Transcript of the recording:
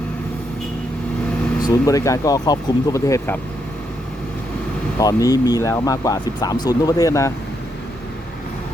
ศูนย์บริการก็ครอบคลุมทั่วประเทศครับ ตอนนี้มีแล้วมากกว่า 13 ศูนย์ทั่วประเทศนะ